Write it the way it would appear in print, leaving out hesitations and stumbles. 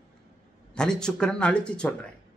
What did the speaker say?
தனிச்சுக்கிரன் அழுத்தி சொல்றேன்.